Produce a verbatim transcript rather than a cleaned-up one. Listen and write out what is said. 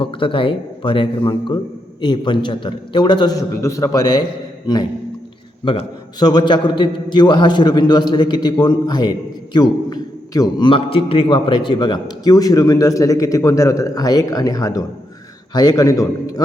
फक्त काय? पर्याय क्रमांक ए पंच्याहत्तर तेवढाच असू शकेल, दुसरा पर्याय नाही. बघा, सोबतच्या आकृतीत क्यू हा शिरोबिंदू असलेले किती कोन आहेत? क्यू क्यू मागची ट्रिक वापरायची. बघा, क्यू शिरोबिंदू असलेले किती कोन तयार होतात? हा एक आणि हा दोन, हा एक आणि दोन.